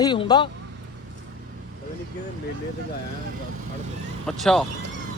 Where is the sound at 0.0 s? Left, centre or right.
Centre.